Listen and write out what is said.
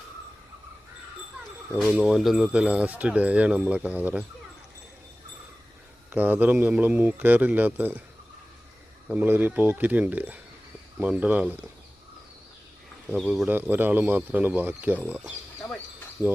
അപ്പോൾ നോന്റെ ഇന്നത്തെ last day ആണ് നമ്മളെ കാദറും നമ്മൾ മൂക്കേറില്ലാത്ത നമ്മളൊരു പോക്കിരിയുണ്ട് മണ്ടണാൾ. അപ്പോൾ ഇവിടെ ഒരാൾ മാത്രമാണ് ബാക്കിയാവുക.